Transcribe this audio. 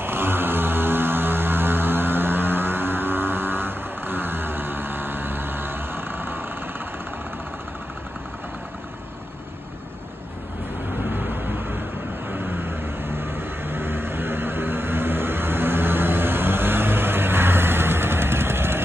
(no speech)